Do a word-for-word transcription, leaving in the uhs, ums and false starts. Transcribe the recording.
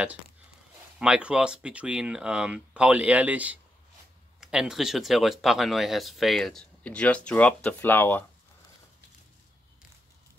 My cross between um, Paul Ehrlich and Trichocereus pachanoi has failed. It just dropped the flower.